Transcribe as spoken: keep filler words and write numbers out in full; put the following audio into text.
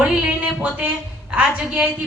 હોળી લઈને પોતે આ જગ્યાએથી.